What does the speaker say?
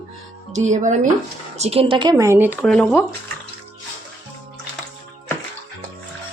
দিয়ে এবার আমি চিকেনটাকে ম্যারিনেট করে নেবো।